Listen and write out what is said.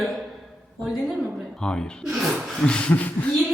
Hol denir mi buraya? Hayır.